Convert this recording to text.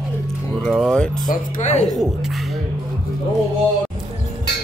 Alright. Subscribe.